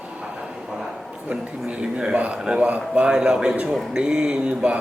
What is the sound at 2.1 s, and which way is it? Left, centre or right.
Speech, right.